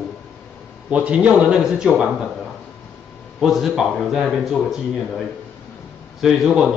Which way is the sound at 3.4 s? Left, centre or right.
Centre.